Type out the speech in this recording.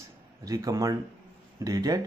Recommended.